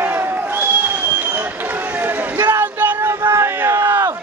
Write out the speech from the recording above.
Grande Romano!